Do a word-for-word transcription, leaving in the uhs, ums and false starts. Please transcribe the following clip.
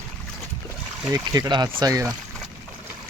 एक खेकडा हातचा गेला.